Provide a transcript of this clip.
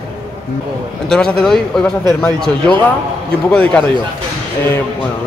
Entonces vas a hacer hoy vas a hacer, me ha dicho, yoga y un poco de cardio. Bueno,